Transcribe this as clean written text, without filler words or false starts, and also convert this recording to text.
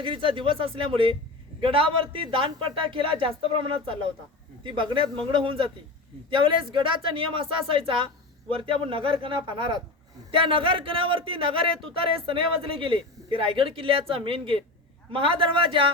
नगरीचा दिवस असल्यामुळे गडावरती दानपट्टा खेळा जास्त प्रमाणात चालला होता. ती बघण्यात मग्न होऊन जाते. त्यावेळेस गडाचा नियम असा असायचा, वरती आपण नगरकणा पाहणार आहात. त्या नगरकणावरती नगारे तुतारे सने वाजले गेले की रायगड किल्ल्याचा मेन गेट, महादरवाजा.